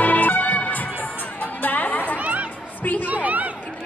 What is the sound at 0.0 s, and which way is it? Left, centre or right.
Music, left.